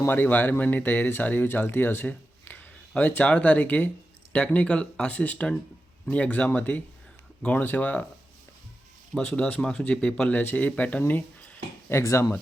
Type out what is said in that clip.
તમારી વાયરમેનની તૈયારી સારી એવી ચાલતી હશે. હવે 4 તારીખે ટેકનિકલ આસિસ્ટન્ટની એક્ઝામ હતી. ગૌણ સેવા 210 માર્ક્સનું જે પેપર લે છે એ પેટર્નની એક્ઝામ હતી.